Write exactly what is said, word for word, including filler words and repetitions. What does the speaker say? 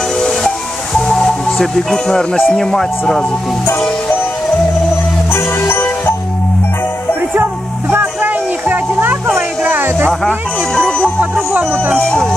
Все бегут, наверное, снимать сразу. Причем два крайних одинаково играют, а ага. Средний другу, по-другому танцует.